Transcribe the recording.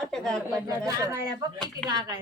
गार पडल्या. बघ किती डाग.